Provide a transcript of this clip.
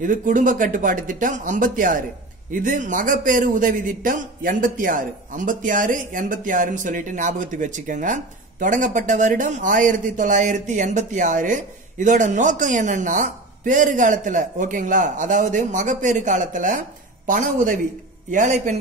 இது குடும்ப கட்டுப்பாட்டு திட்டம் 56. இது மகப்பேறு உதவி திட்டம் 86. 56 86ன்னு சொல்லிட்டு ஞாபகத்துக்கு வச்சுக்கோங்க. தொடங்கப்பட்ட வருடம் 1986. இதோட நோக்கம் என்னன்னா பேறு காலத்துல, ஓகேங்களா, அதாவது மகப்பேறு காலத்துல பண உதவி ஏழை பெண்கள்.